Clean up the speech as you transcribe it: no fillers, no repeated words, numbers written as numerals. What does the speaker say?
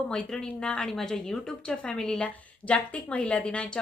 मैत्रिणींना आणि माझ्या यूट्यूबच्या फॅमिलीला जागतिक महिला दिनाच्या.